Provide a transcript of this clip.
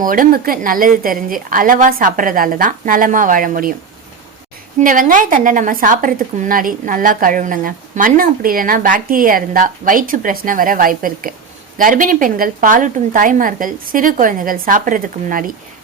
உடம்புக்கு நல்லது தெரிஞ்சு அளவா சாப்பிட்றதால தான் நலமா வாழ முடியும். இந்த வெங்காயத்தண்டை நம்ம சாப்பிட்றதுக்கு முன்னாடி நல்லா கழுவணுங்க. மண் அப்படி இல்லைன்னா பாக்டீரியா இருந்தால் வயிற்று பிரச்சனை வர வாய்ப்பு இருக்கு. கர்ப்பிணி பெண்கள், பாலூட்டும் தாய்மார்கள், சிறு குழந்தைகள் சாப்பிட்றதுக்கு முன்னாடி